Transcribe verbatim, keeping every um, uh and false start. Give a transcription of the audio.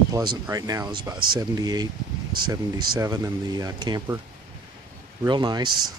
Pleasant right now is about seventy-eight, seventy-seven in the uh, camper. Real nice.